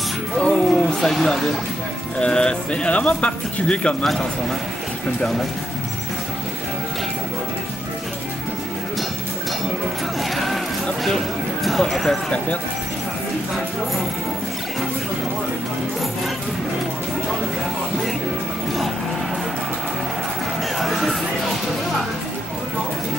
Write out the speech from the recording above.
Oh, salut dans le vide. C'est vraiment particulier comme match en ce moment, si je peux me permettre. Hop, là. Pas, hop, là, tout à fait.